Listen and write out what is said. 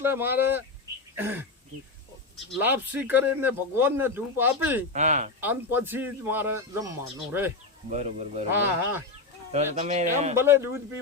એટલે મારે લાપસી કરીને ભગવાનને ધૂપ આપી અને પછી જ મારે જમવાનું રે. બરોબર. હા. તો તમે એમ ભલે દૂધ.